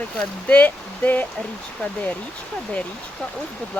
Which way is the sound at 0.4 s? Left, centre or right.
Left.